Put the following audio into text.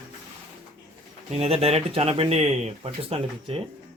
నేనైతే డైరెక్ట్ శనగపిండి పట్టిస్తాను తెచ్చి.